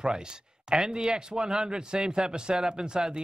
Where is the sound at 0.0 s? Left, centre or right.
Centre.